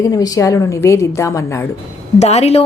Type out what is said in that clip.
విషయాలను నివేదిద్దామన్నాడు. దారిలో.